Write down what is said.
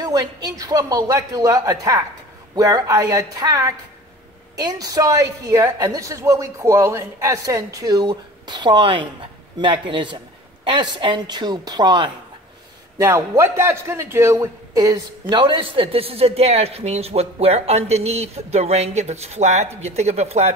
Do an intramolecular attack where I attack inside here, and this is what we call an SN2 prime mechanism. SN2 prime. Now, what that's going to do is, notice that this is a dash, means we're underneath the ring. If it's flat, if you think of a flat